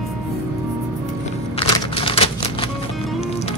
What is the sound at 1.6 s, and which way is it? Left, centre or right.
Typewriter, centre.